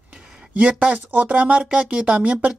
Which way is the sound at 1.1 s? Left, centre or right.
Right.